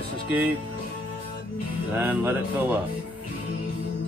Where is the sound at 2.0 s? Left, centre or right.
Centre.